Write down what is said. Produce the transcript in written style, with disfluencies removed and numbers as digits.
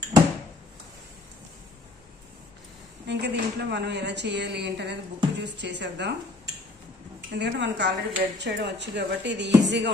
ఇంకా దీంట్లో మనం ఎలా చేయాలి ఏంటనేది బుక్ చూసి చేసేద్దాం, ఎందుకంటే మనకు ఆల్రెడీ బ్రెడ్ చేయడం వచ్చు కాబట్టి ఇది ఈజీగా.